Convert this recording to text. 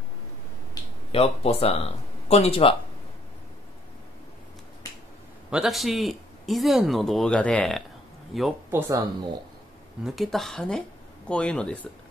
よっぽさん、こんにちは。私、以前の動画で、よっぽさんの抜けた羽、こういうのです。